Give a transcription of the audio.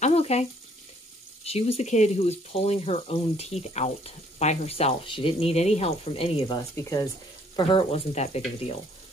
I'm okay. She was the kid who was pulling her own teeth out by herself. She didn't need any help from any of us because for her it wasn't that big of a deal.